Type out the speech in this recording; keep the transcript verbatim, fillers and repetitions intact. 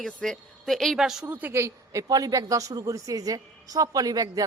গেছে। তো এইবার শুরু থেকেই এই পলিব্যাগ দেওয়া শুরু করেছি, এই যে সব পলিব্যাগ দেওয়া।